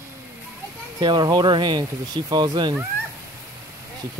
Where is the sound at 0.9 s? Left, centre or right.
Right.